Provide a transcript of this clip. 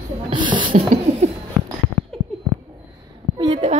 Ui,